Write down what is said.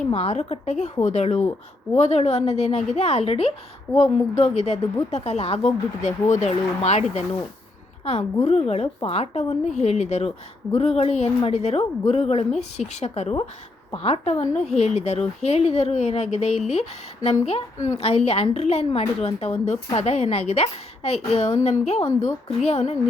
ಮಾರುಕಟ್ಟೆಗೆ ಹೋದಳು. ಹೋದಳು ಅನ್ನೋದೇನಾಗಿದೆ? ಆಲ್ರೆಡಿ ಮುಗ್ದೋಗಿದೆ, ಅದು ಭೂತಕಾಲ ಆಗೋಗ್ಬಿಟ್ಟಿದೆ. ಹೋದಳು, ಮಾಡಿದನು. ಗುರುಗಳು ಪಾಠವನ್ನು ಹೇಳಿದರು. ಗುರುಗಳು ಏನು ಮಾಡಿದರು? ಗುರುಗಳು ಮೀನ್ಸ್ ಶಿಕ್ಷಕರು ಪಾಠವನ್ನು ಹೇಳಿದರು. ಹೇಳಿದರು ಏನಾಗಿದೆ ಇಲ್ಲಿ ನಮಗೆ? ಇಲ್ಲಿ ಅಂಡರ್ಲೈನ್ ಮಾಡಿರುವಂಥ ಒಂದು ಪದ ಏನಾಗಿದೆ? ನಮಗೆ ಒಂದು ಕ್ರಿಯೆಯನ್ನು.